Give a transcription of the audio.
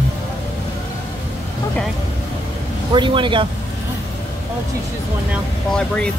Okay. Where do you want to go? I'll let you choose one now while I breathe.